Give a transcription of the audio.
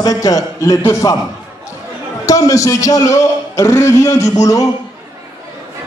Avec les deux femmes. Quand M. Diallo revient du boulot,